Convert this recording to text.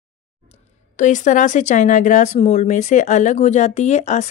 तो इस तरह से China grass mould में से अलग हो जाती है।